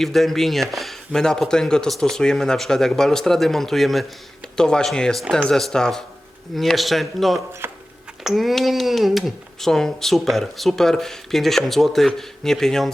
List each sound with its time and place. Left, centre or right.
0.0 s speech: centre
7.6 s a sound: right
8.2 s speech: centre